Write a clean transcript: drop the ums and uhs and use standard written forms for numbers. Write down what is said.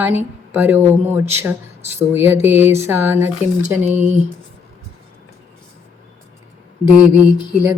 പരോ മോക്ഷ സ്തൂയതേ സാ ന കിം ജനൈഃ. ദേവി കില.